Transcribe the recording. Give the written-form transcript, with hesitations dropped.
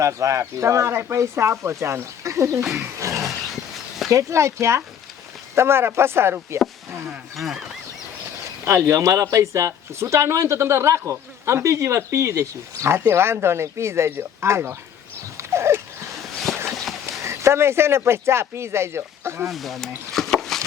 ચા પીવા. તમારા પૈસા આપો ચાના. કેટલા થયા? તમારા 50 રૂપિયા. હા. આ લ્યો અમારા પૈસા. છૂટા ન હોય ને તો તમે રાખો, આમ બીજી વાર પી જઈશું. હા, તે વાંધો નહીં, પી જજો. હાલો. તમે છે ને પછી ચા પી જાયજો. વાંધો નહીં.